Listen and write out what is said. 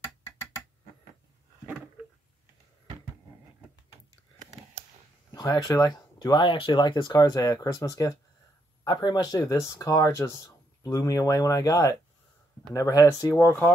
Do I actually like this car as a Christmas gift? I pretty much do. This car just blew me away when I got it. I never had a SeaWorld car.